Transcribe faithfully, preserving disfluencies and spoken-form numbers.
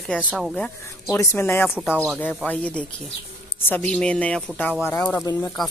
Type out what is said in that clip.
ऐसा हो गया और इसमें नया फुटाव आ गया है। आइए देखिए, सभी में नया फुटाव आ रहा है और अब इनमें काफी।